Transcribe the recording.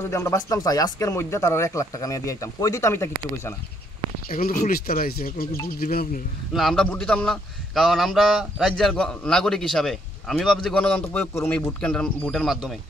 যদি আমরা বাঁচতাম চাই, আজকের মধ্যে তারা 1 লাখ টাকা নিয়ে দিয়াইতাম, কই দিতাম এটা কিচ্ছু কইছে না। এখন তো পুলিশ তারা আইছে, এখন কি ভোট দিবেন আপনি? না, আমরা ভোট দিতাম না, কারণ আমরা রাজ্যের নাগরিক হিসাবে আমি ভাবছি গণতন্ত্র প্রয়োগ করুম এই ভোট কেন্দ্রের ভোটের মাধ্যমে।